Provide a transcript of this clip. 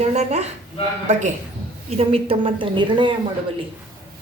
ಬಗ್ಗೆ ಇದಮಿತ್ತಮ್ ಅಂತ ನಿರ್ಣಯ ಮಾಡುವಲ್ಲಿ.